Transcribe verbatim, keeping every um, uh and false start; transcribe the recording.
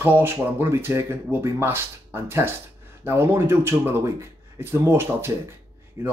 Course, what I'm gonna be taking will be mast and test. Now, I'll only do two mil a week. It's the most I'll take. You know,